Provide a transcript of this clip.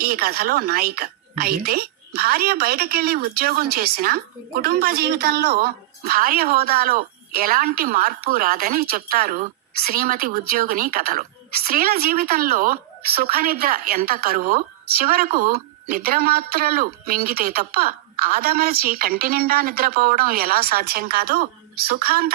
ఈ కథలో నాయిక. అయితే భార్య బయటకెళ్లి ఉద్యోగం చేసినా కుటుంబ జీవితంలో భార్య హోదాలో ఎలాంటి మార్పు రాదని చెప్తారు శ్రీమతి ఉద్యోగిని కథలో. స్త్రీల జీవితంలో సుఖనిద్ర ఎంత కరువో, చివరకు నిద్రమాత్రలు మింగితే తప్ప ఆదమరచి కంటినిండా నిద్రపోవడం ఎలా సాధ్యం కాదో సుఖాంత.